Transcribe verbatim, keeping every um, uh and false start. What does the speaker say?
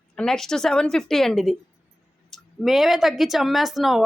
Next seven fifty అండి ఇది. మేమే తగ్గించి అమ్మేస్తున్నాం.